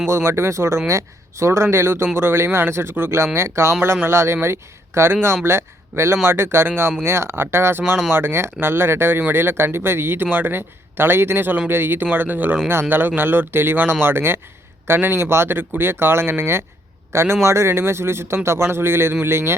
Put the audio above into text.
மட்டுமே சொல்கிறோங்க. சொல்கிற அந்த 79 ரூபா விலையுமே அனுசரித்து கொடுக்கலாமுங்க. காம்பெல்லாம் நல்லா அதே மாதிரி கருங்காம்பில் வெள்ளை மாட்டு கருங்காம்புங்க. அட்டகாசமான மாடுங்க. நல்ல ரெட்டவரி மடியில் கண்டிப்பாக இது ஈத்து மாடுன்னு தலை ஈத்துனே சொல்ல முடியாது, ஈத்து மாடுன்னு சொல்லணுங்க. அந்த அளவுக்கு நல்ல ஒரு தெளிவான மாடுங்க. கண்ணை நீங்கள் பார்த்துருக்கக்கூடிய காலங்கண்ணுங்க. கண்ணு மாடு ரெண்டுமே சுழி சுத்தம், தப்பான சுழிகள் எதுவும் இல்லைங்க.